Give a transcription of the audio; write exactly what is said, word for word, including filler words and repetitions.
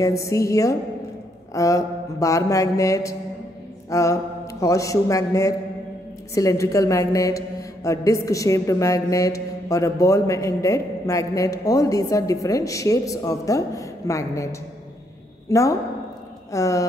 Can see here a bar magnet, a horseshoe magnet, cylindrical magnet, a disc shaped magnet or a ball ended magnet. All these are different shapes of the magnet. Now uh,